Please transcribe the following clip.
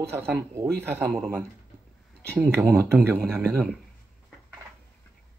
543, 5243으로만 치는 경우는 어떤 경우냐면은.